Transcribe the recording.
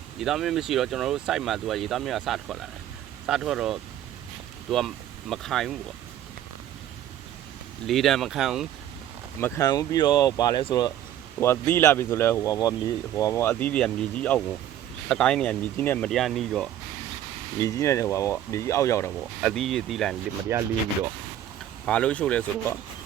ရေသားမြစ်မရှိတော့ကျွန်တော်တို့ site မှာသူကရေသားမြစ်ကစထွက်လာတယ်စထွက်တော့သူကမခိုင်ဘူးပေါ့လေတံမခံဘူးမခံဘူးပြီးတော့ဘာလဲဆိုတော့ဟိုကသီးလာပြီဆိုလဲဟိုဘောမြေဟိုဘောအသီးတွေကမြေကြီးအောက်ကိုအကိုင်းတွေကမြေကြီးနဲ့မတရားနီးတော့မြေကြီးနဲ့ဟိုဘောမြေကြီးအောက်ရောက်တော့ပေါ့အသီးတွေသီးလိုက်မတရားလေးပြီးတော့ဘာလို့ရှုပ်လဲဆိုတော့။